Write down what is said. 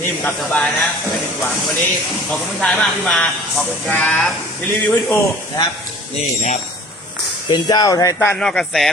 นิ่มขับสบายนะไม่ผิดหวังวันนี้ขอบคุณผู้ชายมากที่มา ขอบคุณครับ ที่รีวิวให้ดูนะครับ นี่นะครับ เป็นเจ้าไททันนอกกระแส